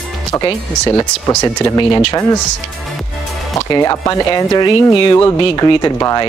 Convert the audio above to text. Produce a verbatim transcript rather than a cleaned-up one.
Okay, so let's proceed to the main entrance. Okay, upon entering, you will be greeted by